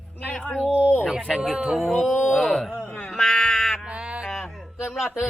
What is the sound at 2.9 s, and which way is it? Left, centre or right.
Music, left.